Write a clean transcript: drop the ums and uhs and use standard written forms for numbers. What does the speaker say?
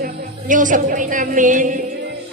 Nyo sa buhay namin.